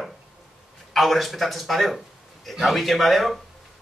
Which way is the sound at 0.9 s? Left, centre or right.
Centre.